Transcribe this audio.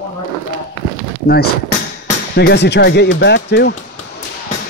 Nice. I guess he tried to get you back too?